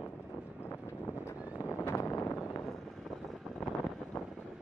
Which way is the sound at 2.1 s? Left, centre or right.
Left.